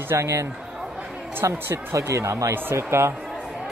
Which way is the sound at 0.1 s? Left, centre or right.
Right.